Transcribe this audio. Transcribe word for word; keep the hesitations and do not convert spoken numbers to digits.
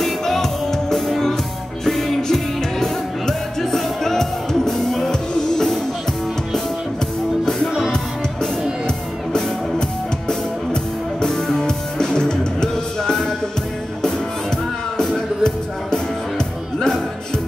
Bones, Jean Genie, let yourself go. Come on. Looks like a man, smiles like a victor. Loving should.